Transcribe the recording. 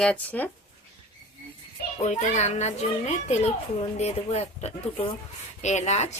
গেছে। ওইটা রান্নার জন্য তেলে ফোড়ন দিয়ে দেবো একটা দুটো এলাচ।